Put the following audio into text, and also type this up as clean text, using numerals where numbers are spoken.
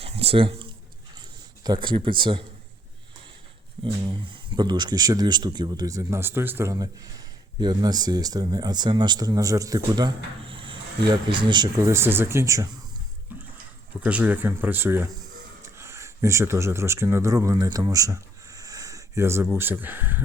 Це так кріпиться подушки. Ще дві штуки будуть. Одна з тої сторони і одна з цієї сторони. А це наш тренажер "Ти куди?" Я пізніше, коли все закінчу, покажу, як він працює. Він ще теж трошки недороблений, тому що я забувся.